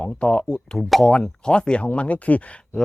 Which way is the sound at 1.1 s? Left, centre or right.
Centre.